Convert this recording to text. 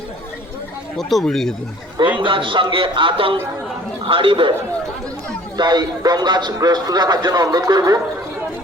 কত বিড়ি খেতে? বোম গাছ সঙ্গে আতঙ্ক হারিব, তাই বোম গাছ প্রস্তুত রাখার জন্য অনুরোধ করব।